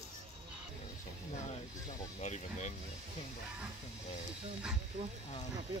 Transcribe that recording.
Something No, it's not even then. Yeah. Canberra.